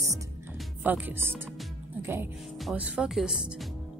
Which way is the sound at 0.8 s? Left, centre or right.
Right.